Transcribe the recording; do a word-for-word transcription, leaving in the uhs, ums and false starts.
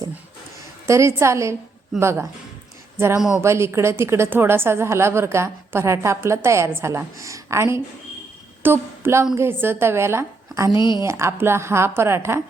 तरी चालेल. बघा, जरा मोबाईल इकडं तिकडं थोडासा झाला बरं का, पराठा आपला तयार झाला. आणि तूप लावून घ्यायचं तव्याला आणि आपला हा पराठा.